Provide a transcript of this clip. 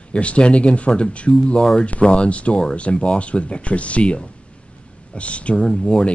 You're standing in front of two large bronze doors embossed with Vektra's seal. A stern warning.